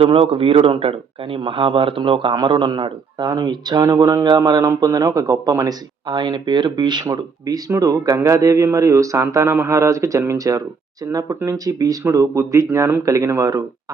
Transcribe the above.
ఒక వీరుడు ఉంటాడు, కానీ మహాభారతంలో ఒక అమరుడు ఉన్నాడు. తాను ఇచ్ఛానుగుణంగా మరణం పొందిన ఒక గొప్ప మనిషి. ఆయన పేరు భీష్ముడు. భీష్ముడు గంగాదేవి మరియు శాంతాన మహారాజుకి జన్మించారు. చిన్నప్పటి నుంచి భీష్ముడు బుద్ధి జ్ఞానం కలిగిన వారు.